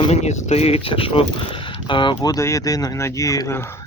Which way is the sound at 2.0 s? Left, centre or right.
Left.